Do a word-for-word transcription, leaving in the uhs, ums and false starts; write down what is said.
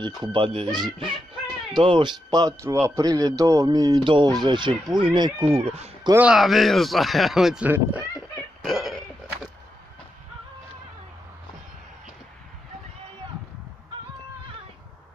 Cubanezii. douăzeci și patru aprilie două mii douăzeci, în puii mei cu coronavirus. Am înțeles.